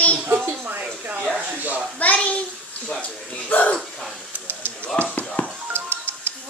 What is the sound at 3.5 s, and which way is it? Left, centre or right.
Speech, left.